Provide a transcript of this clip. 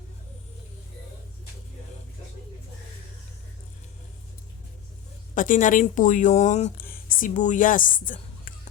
Pati na rin po yung sibuyas.